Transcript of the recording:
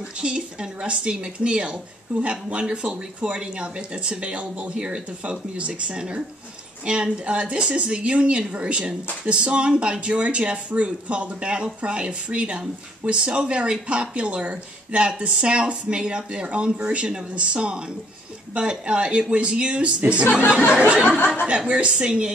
Keith and Rusty McNeil, who have a wonderful recording of it that's available here at the Folk Music Center. And this is the Union version. The song by George F. Root called The Battle Cry of Freedom was so very popular that the South made up their own version of the song. But it was used, this Union version that we're singing.